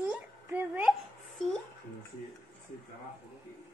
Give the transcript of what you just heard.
Sí, bebé, sí. Pero sí, trabajo, ¿no?